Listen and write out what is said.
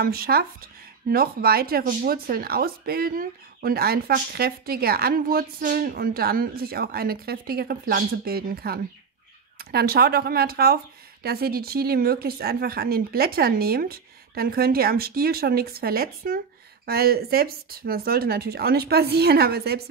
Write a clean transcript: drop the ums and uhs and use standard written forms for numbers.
Am Schaft noch weitere Wurzeln ausbilden und einfach kräftiger anwurzeln und dann sich auch eine kräftigere Pflanze bilden kann. Dann schaut auch immer drauf, dass ihr die Chili möglichst einfach an den Blättern nehmt. Dann könnt ihr am Stiel schon nichts verletzen, weil selbst, das sollte natürlich auch nicht passieren, aber selbst